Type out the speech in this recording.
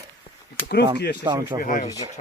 I tu krówki jeszcze się Tam trzeba uśmiechają. chodzić.